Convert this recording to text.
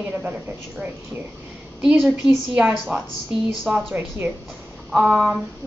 Get a better picture right here. These are PCI slots, these slots right here.